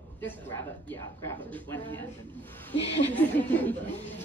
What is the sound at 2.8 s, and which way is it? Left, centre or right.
Speech, centre.